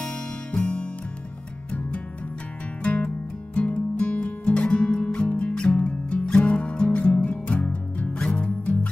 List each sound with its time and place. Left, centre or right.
0.0 s music: centre
2.8 s music: left